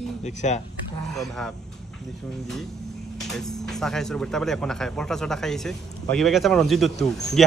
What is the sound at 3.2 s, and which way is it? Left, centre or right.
Speech, centre.